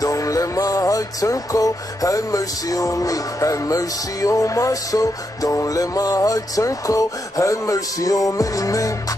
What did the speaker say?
Don't let my heart turn cold. Have mercy on me, have mercy on my soul. Don't let my heart turn cold. Have mercy on many men.